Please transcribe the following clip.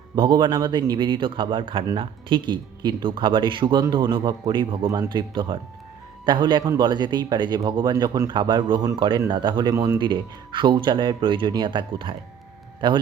ভগবান আমাদের নিবেদিত খাবার খান না ঠিকই, কিন্তু খাবারের সুগন্ধ অনুভব করেই ভগবান তৃপ্ত হন। তাহলে এখন বলা যেতেই পারে যে ভগবান যখন খাবার গ্রহণ করেন না, তাহলে মন্দিরে শৌচালয়ের প্রয়োজনীয়তা কোথায়? তাহলে।